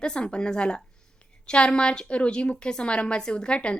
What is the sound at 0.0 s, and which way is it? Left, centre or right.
A woman's voice, centre.